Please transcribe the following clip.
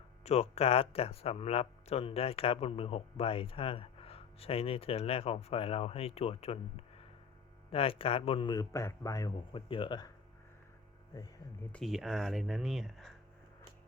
จั่วการ์ดจากสำรับจนได้การ์ดบนมือ6ใบ ถ้า ใช้ใน turn แรกของฝ่ายเราให้จั่วจน ได้การ์ดบนมือ8ใบโอ้โหโคตรเยอะ อันนี้ TR เลยนะเนี่ย